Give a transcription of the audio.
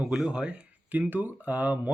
নগ'লেও হয়। কিন্তু মই।